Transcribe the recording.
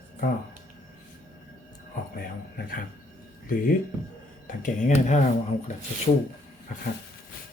ก็ ออกแล้วนะครับ หรือ สังเกตง่ายๆถ้าเราเอากระดาษทิชชู่นะครับ